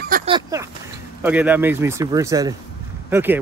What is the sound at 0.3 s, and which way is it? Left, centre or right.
Speech, centre.